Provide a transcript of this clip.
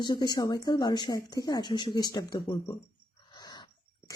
যুগের সময়কাল 1201 থেকে 1800 খ্রিস্টাব্দ পূর্ব।